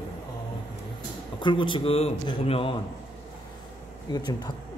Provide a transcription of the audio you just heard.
아, 그래요? 그리고 지금 네. 보면 이거 지금 다.